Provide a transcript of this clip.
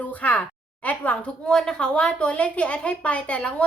ดูค่ะ แอดหวังทุกงวดนะคะว่าตัวเลขที่แอดให้ไปแต่ละงวด